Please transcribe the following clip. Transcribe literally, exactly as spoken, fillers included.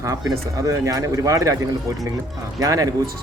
Happiness അത് ഞാൻ ഒരുപാട് രാജ്യങ്ങളിൽ പോയിട്ടുണ്ടെങ്കിലും ഞാൻ അനുഭവിച്ച.